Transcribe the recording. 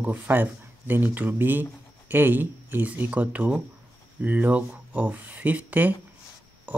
Of 5, then it will be a is equal to log of 50.